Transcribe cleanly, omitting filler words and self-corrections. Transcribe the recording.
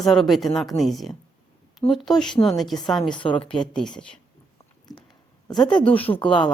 Заробити на книзі? Ну, точно не ті самі 45 тисяч. Зате душу вклала.